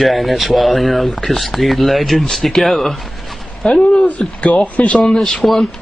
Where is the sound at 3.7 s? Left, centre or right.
Centre.